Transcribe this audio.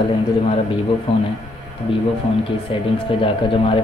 हैं तो जो हमारा वीवो फ़ोन है, तो वीवो फ़ोन की सेटिंग्स पे जाकर जो हमारे।